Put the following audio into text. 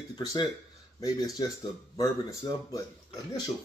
50%. Maybe it's just the bourbon itself, but initial